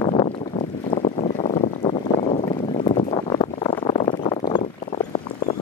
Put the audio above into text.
(no speech)